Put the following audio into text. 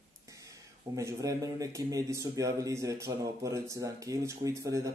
U međuvremenu neki mediji su objavili izjave članova porodice Danke Ilić koji tvrde da